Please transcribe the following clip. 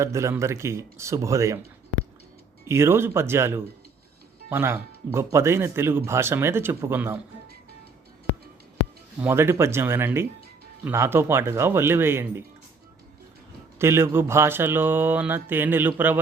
విద్యార్థులందరికీ శుభోదయం. ఈరోజు పద్యాలు మన గొప్పదైన తెలుగు భాష మీద చెప్పుకుందాం. మొదటి పద్యం వినండి, నాతో పాటుగా వల్లివేయండి. తెలుగు భాషలోన తేనెలు.